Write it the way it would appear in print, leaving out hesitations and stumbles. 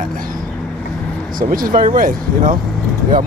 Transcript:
So, which is very rare, you know. We are.